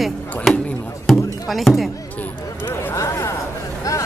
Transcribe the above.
Con el mismo. ¿Con este? Sí.